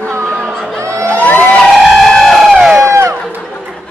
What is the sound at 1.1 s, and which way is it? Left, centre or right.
Vehicle, left.